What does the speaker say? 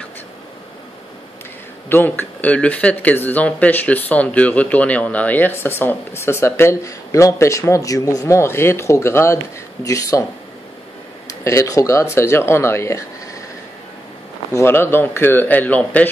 Donc, le fait qu'elles empêchent le sang de retourner en arrière, ça s'appelle l'empêchement du mouvement rétrograde du sang. Rétrograde, ça veut dire en arrière. Voilà, donc elle l'empêche.